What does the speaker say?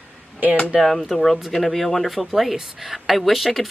And the world's gonna be a wonderful place. I wish I could.